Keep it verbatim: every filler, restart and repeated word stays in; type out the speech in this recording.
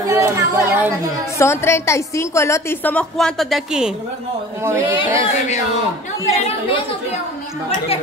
Son treinta y cinco elotes y somos cuántos de aquí? Como veintitrés. No, pero menos, menos.